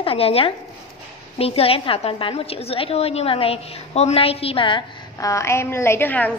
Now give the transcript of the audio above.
Cả nhà nhé. Bình thường em Thảo toàn bán 1,5 triệu thôi, nhưng mà ngày hôm nay khi mà em lấy được hàng.